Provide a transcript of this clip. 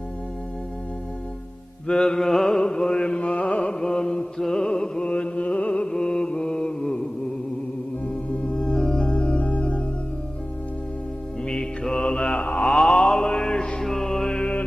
Mikol.